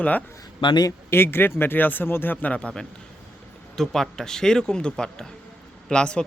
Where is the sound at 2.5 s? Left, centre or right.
Left.